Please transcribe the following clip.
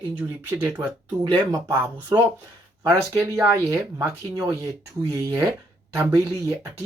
Injury ဖြစ်တဲ့အတွက်သူလည်းမပါဘူး။ဆိုတော့ Kvaratskhelia ရဲ့ Marquinhos ရဲ့ Doué ရဲ့ Dembele ရဲ့အဓိ